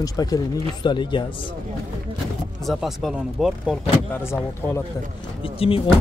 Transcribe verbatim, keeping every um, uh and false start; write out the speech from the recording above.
Поколение, yuztalik gaz. Zapas baloni bor, pol holatlari zavod holatda. Ikki ming o'n.